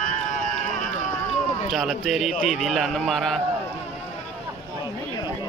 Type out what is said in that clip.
چل تیری دھی دی لن ماراں۔